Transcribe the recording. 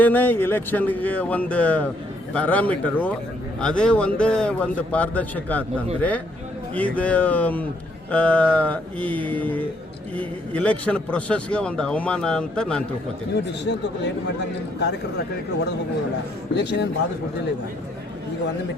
ಏನೇ ಇಲೆಕ್ಷನ್ಗೆ ಒಂದು ಪ್ಯಾರಾಮೀಟರು, ಅದೇ ಒಂದೇ ಒಂದು ಪಾರದರ್ಶಕ ಅಂತಂದರೆ ಇದು ಈ ಈ ಇಲೆಕ್ಷನ್ ಪ್ರೊಸೆಸ್ಗೆ ಒಂದು ಅವಮಾನ ಅಂತ ನಾನು ತಿಳ್ಕೊತೀನಿ. ನೀವು ಡಿಸಿಷನ್ ತಗೋ ಲೇಟ್ ಮಾಡಿದಾಗ ನಿಮ್ಮ ಕಾರ್ಯಕರ್ತರು ಆ ಕಡೆ ಈ ಕಡೆ ಹೊಡೆದು ಹೋಗ್ಬೋದಲ್ಲ. ಎಲೆಕ್ಷನ್ ಏನು ಭಾಳ ಕೊಡ್ತಿಲ್ಲ. ಈಗ ಈಗ ಒಂದು.